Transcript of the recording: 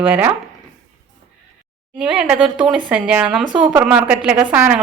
വരാം. ഇനി വേണ്ടത് ഒരു തുണിസഞ്ചിയാണ്. നമ്മൾ സൂപ്പർ മാർക്കറ്റിലൊക്കെ സാധനങ്ങൾ